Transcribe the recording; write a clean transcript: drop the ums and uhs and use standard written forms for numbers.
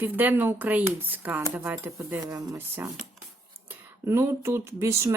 Південноукраїнська, давайте подивимося. Ну, тут більш-менш.